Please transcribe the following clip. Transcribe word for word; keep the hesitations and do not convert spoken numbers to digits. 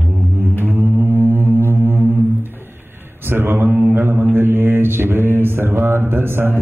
സർവമംഗളമംഗല്യേ ശിവേ സർവാർത്ഥ.